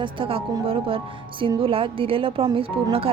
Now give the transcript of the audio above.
असतं काकूंबरोबर सिंधूला दिलेलं प्रॉमिस पूर्ण.